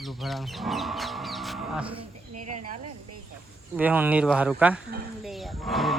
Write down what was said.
ભરાણું. બેહું નીરવા હારું કા? બે.